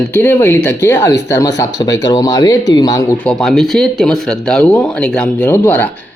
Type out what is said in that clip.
કે વહેલી તકે આ વિસ્તારમાં સાફ સફાઈ કરવામાં આવે તેવી માંગ ઉઠવા પામી છે. તેમજ શ્રદ્ધાળુઓ અને ગ્રામજનો દ્વારા.